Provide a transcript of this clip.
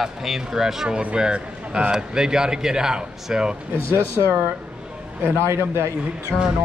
Pain threshold where they got to get out. So is this an item that you turn